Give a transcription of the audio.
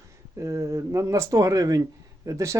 На 100 гривень дешевше.